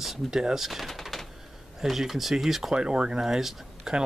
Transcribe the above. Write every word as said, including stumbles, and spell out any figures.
Desk. As you can see, he's quite organized, kind of.